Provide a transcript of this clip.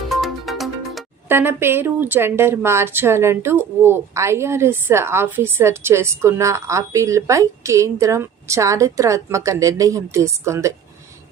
తన పేరు, జెండర్ మార్చాలంటూ ఓ IRS officer చేసుకున్న అప్పీల్పై కేంద్రం చారిత్రాత్మక నిర్ణయం తీసుకుంది.